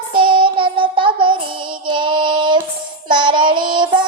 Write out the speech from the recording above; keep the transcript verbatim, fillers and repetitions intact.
ನನ್ನ ತವರಿಗೆ ಮರಳಿ.